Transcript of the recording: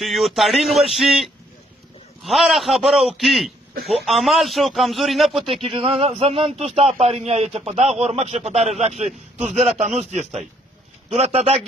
یو تړین وشي، هره خبره وکي، خو عمل شو کمزوري نه پاتې کېږي. زه نن تاسو ته آفرین یې چې په دا غورمه کښې، په دا رژه کښې تاسو دلته نوست یستئ. دلته دا.